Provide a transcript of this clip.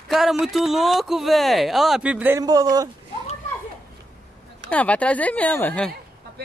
Cara, muito louco, velho. Olha lá, a pipa dele embolou. Não, vai trazer mesmo.